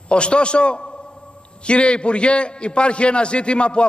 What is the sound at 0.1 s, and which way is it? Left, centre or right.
A man's voice, left.